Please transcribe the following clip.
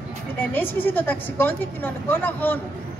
Την ενίσχυση των ταξικών και κοινωνικών αγώνων.